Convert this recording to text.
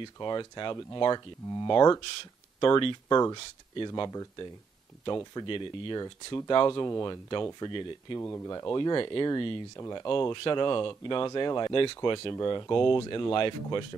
Cars, tablet, market. March 31st is my birthday. Don't forget it. The year of 2001. Don't forget it. People are gonna be like, oh, you're an Aries. I'm like, oh, shut up. You know what I'm saying? Like, next question, bro. Goals in life question.